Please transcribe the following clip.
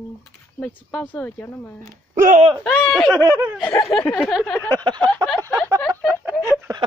Mày chỉ bao giờ cho nó mà.